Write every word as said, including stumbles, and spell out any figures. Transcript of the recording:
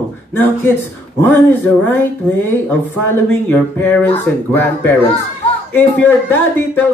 Now, kids, what is the right way of following your parents and grandparents? If your daddy tells